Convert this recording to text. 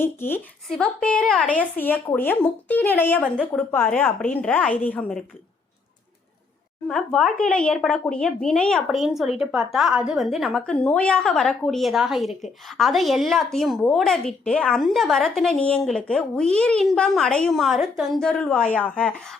நீக்கி சிவப்பேறு அடைய செய்யக்கூடிய முக்தி நிலையை வந்து கொடுப்பாரு அப்படின்ற ஐதீகம் இருக்கு. நம்ம வாழ்க்கையில் ஏற்படக்கூடிய வினை அப்படின்னு சொல்லிட்டு பார்த்தா அது வந்து நமக்கு நோயாக வரக்கூடியதாக இருக்குது. அதை எல்லாத்தையும் ஓட விட்டு அந்த வரத்தினை நீ எங்களுக்கு உயிர் இன்பம் அடையுமாறு தந்தருள்வாயாக.